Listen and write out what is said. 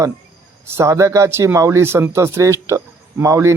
साधकाची माऊली संतश्रेष्ठ माऊली.